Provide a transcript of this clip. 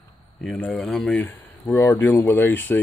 You know, and I mean, we are dealing with AC.